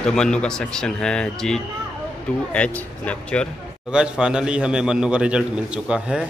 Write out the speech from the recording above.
तो मन्नू का सेक्शन है G2H नेपचर। तो गाइस फाइनली हमें मन्नू का रिजल्ट मिल चुका है।